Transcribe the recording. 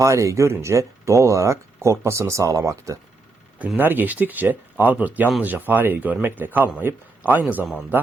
Fareyi görünce doğal olarak korkmasını sağlamaktı. Günler geçtikçe Albert yalnızca fareyi görmekle kalmayıp aynı zamanda